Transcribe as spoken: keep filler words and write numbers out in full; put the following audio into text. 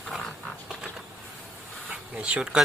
ในชุดก็